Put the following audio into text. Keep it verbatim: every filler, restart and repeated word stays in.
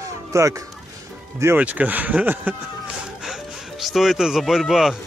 Так, девочка, что это за борьба?